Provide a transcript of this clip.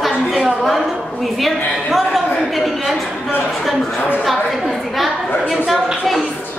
Estarmos em Orlando, o evento. Nós vamos um bocadinho antes, porque nós gostamos de desfrutar sempre da cidade, e então é isso.